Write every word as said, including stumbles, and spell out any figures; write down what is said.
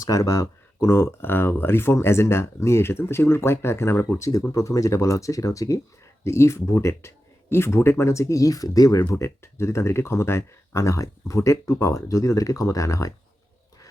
বা কোনো reform agenda নিয়ে এসেছেন। তো সেগুলোর কয়েকটা এখানে আমরা পড়ছি। দেখুন, প্রথমে যেটা বলা হচ্ছে সেটা হচ্ছে কি যে if voted. If voted মানে হচ্ছে কি, if they were voted, যদি তাদেরকে ক্ষমতায় আনা হয়। ভোটেড টু পাওয়ার, যদি তাদেরকে ক্ষমতায় আনা হয়।